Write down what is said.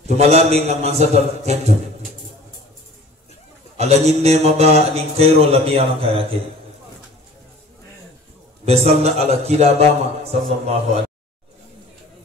Tuma la miŋ ŋa Mansa Talla tentu a la ɲiŋ neema baa aniŋ kayiroo la miŋ ye a loŋ ko a ye a ke n ye. N be sali la a la kiilaa baa ma, sallallahu alayhi.